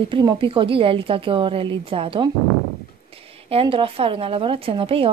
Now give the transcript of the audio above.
Il primo picot di delica che ho realizzato e andrò a fare una lavorazione.